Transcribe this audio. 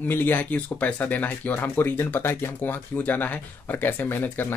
मिल गया है कि उसको पैसा देना है क्यों, और हमको रीजन पता है कि हमको वहाँ क्यों जाना है और कैसे मैनेज करना है।